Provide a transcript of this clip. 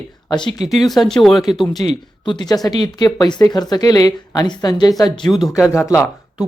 अशी किती दिवसांची ओळख आहे तुमची? तू तिच्यासाठी इतके पैसे खर्च केले आणि संजयचा जीव धोक्यात घातला. तू.